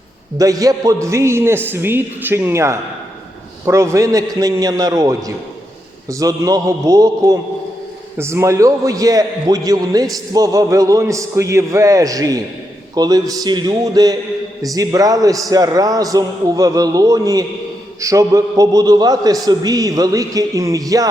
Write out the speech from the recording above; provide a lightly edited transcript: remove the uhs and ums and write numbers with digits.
Дає подвійне свідчення про виникнення народів. З одного боку, змальовує будівництво Вавилонської вежі, коли всі люди зібралися разом у Вавилоні, щоб побудувати собі велике ім'я.